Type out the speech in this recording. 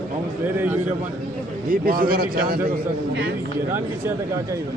వేరే urea cancer వస్తుంది. మీరు ఎదానికి చేత కాక.